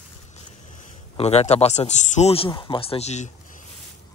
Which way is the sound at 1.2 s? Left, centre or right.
Centre.